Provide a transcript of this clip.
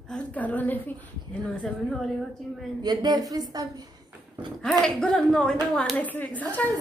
I got one if you know, so I know what you mean. You definitely stop it. Alright, good on now. You know what next week.